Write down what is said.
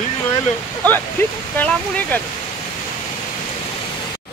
अबे, ठीक, कड़ा मुड़े कर।